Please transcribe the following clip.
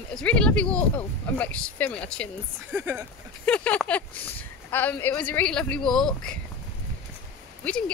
It was a really lovely walk. Oh, I'm like filming our chins. It was a really lovely walk. We didn't get